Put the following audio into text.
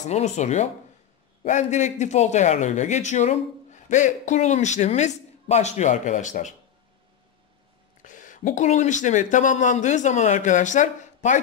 Onu soruyor. Ben direkt default ayarlarıyla geçiyorum ve kurulum işlemimiz başlıyor arkadaşlar. Bu kurulum işlemi tamamlandığı zaman arkadaşlar, Python